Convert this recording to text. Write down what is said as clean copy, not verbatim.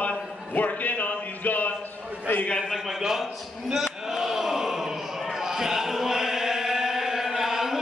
Working on these guns. Hey, you guys like my guns? No!